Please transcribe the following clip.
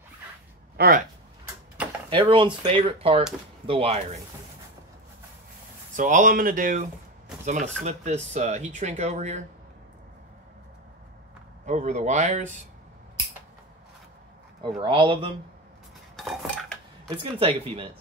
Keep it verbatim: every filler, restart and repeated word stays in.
All right, everyone's favorite part, the wiring. So all I'm gonna do is I'm gonna slip this, uh, heat shrink over here, over the wires, over all of them. It's gonna take a few minutes.